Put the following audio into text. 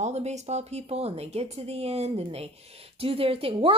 All the baseball people, and they get to the end and they do their thing.